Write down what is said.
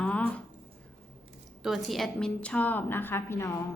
นาะ ตัวที่แอดมินชอบนะคะพี่น้อง